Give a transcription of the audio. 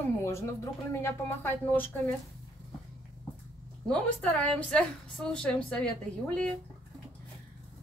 Можно вдруг на меня помахать ножками. Но мы стараемся, слушаем советы Юлии.